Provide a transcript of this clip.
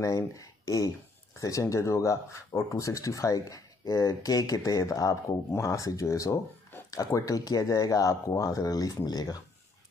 9A session जज होगा और 265K के तहत आपको वहाँ से जो है सो अक्विटल किया जाएगा, आपको वहाँ से रिलीफ मिलेगा।